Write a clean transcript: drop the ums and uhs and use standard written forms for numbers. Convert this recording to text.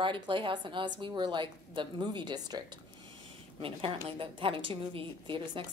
Variety Playhouse and us, we were like the movie district. I mean, apparently having two movie theaters next